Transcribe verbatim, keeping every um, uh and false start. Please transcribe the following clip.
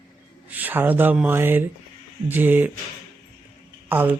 সারদা মায়ের যে আল।